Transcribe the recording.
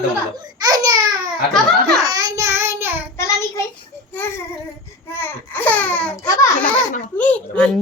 খাবা না? তাহলে আমি খাই। খাবা?